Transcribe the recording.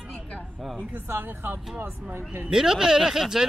Ինքը սաղին խաբում, ասում է ինքը։ Մի րոպե, երեխեք, ձեր։